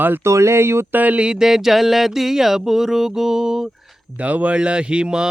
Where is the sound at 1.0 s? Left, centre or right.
Centre.